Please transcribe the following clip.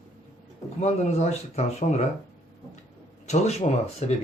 Kumandanızı açtıktan sonra çalışmama sebebi.